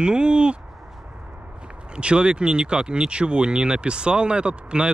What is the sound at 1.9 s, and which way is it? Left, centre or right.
Speech, right.